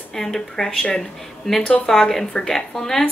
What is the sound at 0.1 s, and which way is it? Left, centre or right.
A woman's voice, centre.